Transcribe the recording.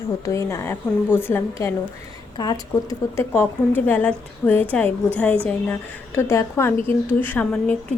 হতোই না। এখন বুঝলাম কেন। কাজ করতে করতে কখন যে বেলা হয়ে যায় বোঝাই যায় না। তো দেখো আমি কিন্তু সামান্য একটু।